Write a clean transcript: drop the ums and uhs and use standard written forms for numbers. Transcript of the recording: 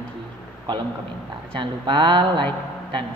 di kolom komentar. Jangan lupa like dan